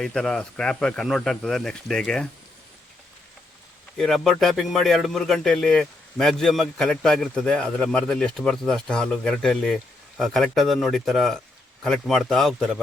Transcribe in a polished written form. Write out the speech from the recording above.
ಈ ಥರ scrap convert ಆಗ್ತದೆ ನೆಕ್ಸ್ಟ್ ಡೇಗೆ. ಈ ರಬ್ಬರ್ ಟ್ಯಾಪಿಂಗ್ ಮಾಡಿ 2-3 ಗಂಟೆಯಲ್ಲಿ ಮ್ಯಾಕ್ಸಿಮಮ್ ಆಗಿ ಕಲೆಕ್ಟ್ ಆಗಿರ್ತದೆ. ಅದರ ಮರದಲ್ಲಿ ಎಷ್ಟು ಬರ್ತದೆ ಅಷ್ಟು ಹಾಲು ಗೆರಟೆಯಲ್ಲಿ ಕಲೆಕ್ಟ್ ಆದ ನೋಡಿ, ಈ ಥರ ಕಲೆಕ್ಟ್ ಮಾಡ್ತಾ ಹೋಗ್ತಾರೆ.